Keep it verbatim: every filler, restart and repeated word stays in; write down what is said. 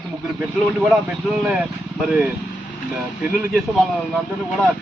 ముగ్గురు బిడ్డలు ఉండి కూడా ఆ బిడ్డల్ని మరి పెళ్ళిళ్ళు చేసి వాళ్ళందరినీ కూడా.